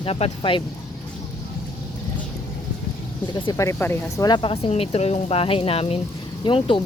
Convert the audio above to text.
Dapat 5. Hindi kasi pare-parehas. Wala pa kasing metro yung bahay namin. Yung tubig.